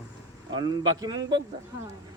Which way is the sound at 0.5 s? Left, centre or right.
Centre.